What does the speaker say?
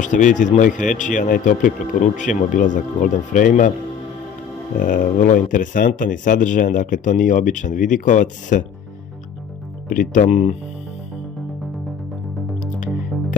Što vidite iz mojih reči, ja najtoplije preporučujem obilazak Golden Frame-a. Vrlo interesantan i sadržajan, dakle to nije običan vidikovac. Pritom,